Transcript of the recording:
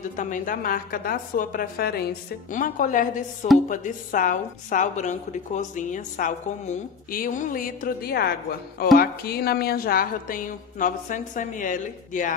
Também da marca da sua preferência, uma colher de sopa de sal, sal branco de cozinha, sal comum, e 1 litro de água. Ó, aqui na minha jarra eu tenho 900 ml de água.